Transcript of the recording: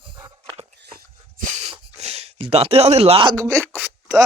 দাঁতে দাঁতে লাগবে কুত্তা।